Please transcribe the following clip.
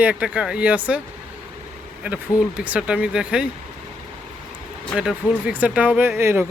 একটা ইয়ে আছে, এটা ফুল পিকচারটা আমি দেখাই। এটা ফুল পিকচারটা হবে এইরকম।